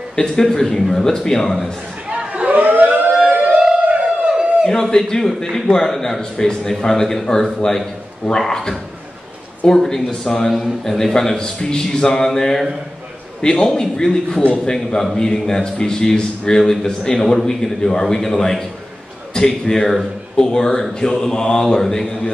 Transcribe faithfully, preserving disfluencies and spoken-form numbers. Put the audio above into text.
It's good for humor, let's be honest. You know, if they do, if they do go out in outer space and they find like an Earth-like rock orbiting the sun and they find a species on there, the only really cool thing about meeting that species, really, you know, what are we gonna do? Are we gonna like take their ore and kill them all, or are they gonna do